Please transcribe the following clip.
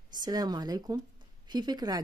السلام عليكم. في فكرة.